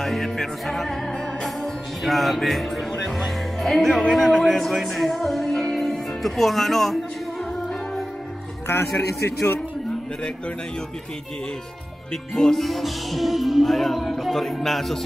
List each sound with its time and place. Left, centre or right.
0.0 s music: centre
9.2 s a man's voice: left
12.1 s music: centre